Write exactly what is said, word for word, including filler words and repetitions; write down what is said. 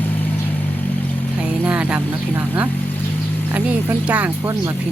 ไถนาดำเนาะพี่น้องเนาะ อันนี้เพิ่นจ้างคนบ่พี่